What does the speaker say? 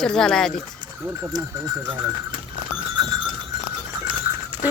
उशीर झालाय आधीच. उरकत नसतं, उशीर झाला.